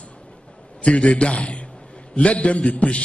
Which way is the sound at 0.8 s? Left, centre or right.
Left.